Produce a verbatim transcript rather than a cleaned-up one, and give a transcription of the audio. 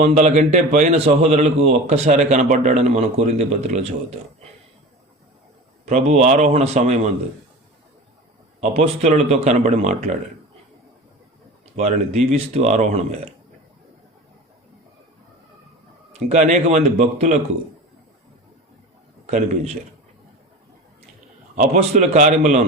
వందల కంటే పైన సహోదరులకు ఒక్కసారే కనపడ్డాడని మనం కొరింథీ పత్రికలో చదువుతాం. ప్రభు ఆరోహణ సమయమందు అపోస్తులతో కనబడి మాట్లాడాడు. వారిని దీవిస్తూ ఆరోహణమయ్యారు. ఇంకా అనేక మంది భక్తులకు కనిపించారు. అపొస్తలుల కార్యములో.